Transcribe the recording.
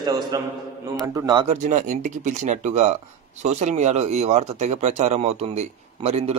అవసరం నువ్వు అంటూ నాగార్జున ఇంటికి పిలిచినట్టుగా సోషల్ మీడియాలో ఈ వార్త తెగ ప్రచారం అవుతుంది. మరి ఇందులో.